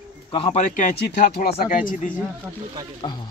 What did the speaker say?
कहाँ पर एक कैंची था, थोड़ा सा कैंची दीजिए।